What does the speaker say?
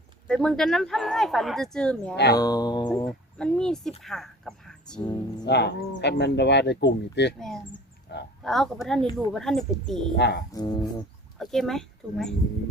ไปเมืองจะน้ำทำนายฝันซื่อๆแหม โอ้ มันมี15กับ54 คันแมันว่าได้กุ้งนี่ติ แม่นแล้วเราก็บ่ทันได้รู้บ่ทันได้ไปตี อืม โอเคไหมถูกไหม